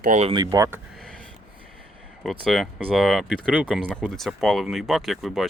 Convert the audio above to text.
Паливний бак. Оце за підкрилком знаходиться паливний бак, як ви бачите.